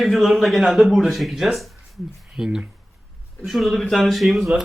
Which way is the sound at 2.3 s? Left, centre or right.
Centre.